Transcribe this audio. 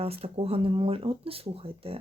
Такого не може. От не слухайте.